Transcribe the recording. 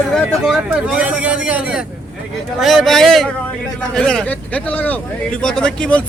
এই ভাই, তুই প্রথমে কি বলছিস?